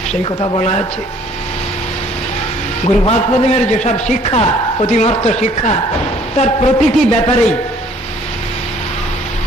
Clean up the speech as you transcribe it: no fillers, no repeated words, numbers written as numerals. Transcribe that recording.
সেই কথা বলা আছে। গুরুপাদ পদ্মের যেসব শিক্ষা, অতিমর্ত শিক্ষা, তার প্রতিটি ব্যাপারেই।